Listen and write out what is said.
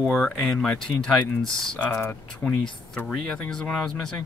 And my Teen Titans 23, I think is the one I was missing.